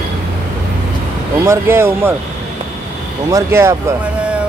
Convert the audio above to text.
उम्र क्या है? उम्र क्या है आपका?